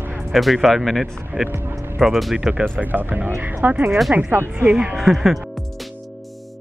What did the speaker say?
Every 5 minutes, it probably took us like half an hour. 我停咗成10次。